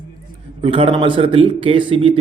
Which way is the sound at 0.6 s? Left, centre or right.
Right.